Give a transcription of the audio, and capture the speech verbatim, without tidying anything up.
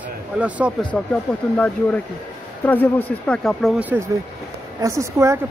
Olha só, pessoal, que oportunidade de ouro aqui. Trazer vocês pra cá, pra vocês verem. Essas cuecas.